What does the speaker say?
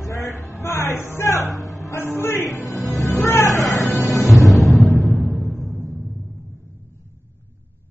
Turn myself asleep forever!